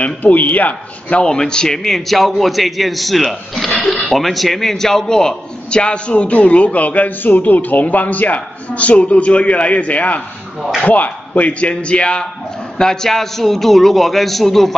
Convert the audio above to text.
不一样。那我们前面教过这件事了，我们前面教过，加速度如果跟速度同方向，速度就会越来越怎样？快，会增加。那加速度如果跟速度反